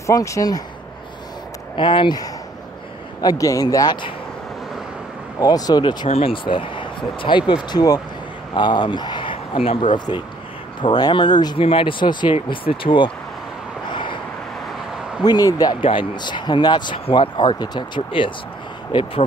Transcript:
Function. And again, that also determines the type of tool, a number of the parameters we might associate with the tool. We need that guidance, and that's what architecture is. It